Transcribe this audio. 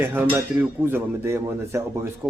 Геометрію кузова, ми даємо на це обов'язково.